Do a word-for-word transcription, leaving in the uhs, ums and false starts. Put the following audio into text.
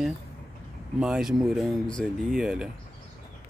Mais morangos ali, olha.